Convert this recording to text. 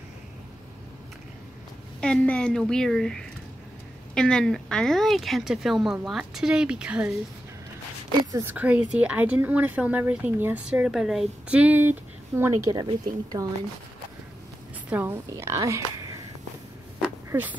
And then I like had to film a lot today because this is crazy. I didn't want to film everything yesterday, but I did want to get everything done. So yeah. Her